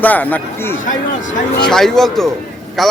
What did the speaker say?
না কি শাহিওয়াল তো।